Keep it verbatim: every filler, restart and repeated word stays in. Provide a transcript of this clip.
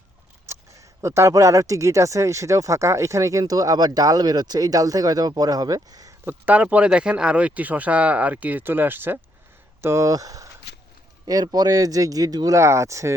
তো তারপরে আরও একটি গিট আছে, সেটাও ফাঁকা। এখানে কিন্তু আবার ডাল বেরোচ্ছে, এই ডাল থেকে হয়তো পরে হবে। তো তারপরে দেখেন আরও একটি শশা আর কি চলে আসছে। তো এরপরে যে গিটগুলা আছে।